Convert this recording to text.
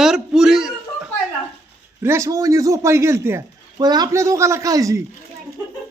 तर पुरी रेशमा वहिनी झोपाय गेलत्या, पण आपल्या दोघाला काळजी.